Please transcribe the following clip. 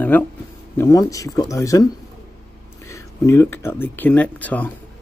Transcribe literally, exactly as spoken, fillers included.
There we are. And once you've got those in, when you look at the connector